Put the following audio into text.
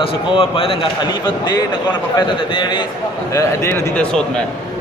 Asaj kohe, po edhe nga halifët deri në kohën e profetët e deri në ditën e sotme.